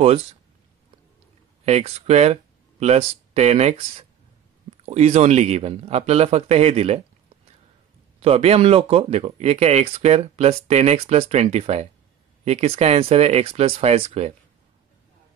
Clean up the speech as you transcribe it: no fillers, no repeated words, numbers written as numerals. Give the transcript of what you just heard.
Suppose x square plus 10x is only given, आपल्याला फक्त हे दिलंय. तो अभी हम लोग को देखो, ये क्या, x square plus 10x plus 25, ये किसका आंसर है? X plus 5 square.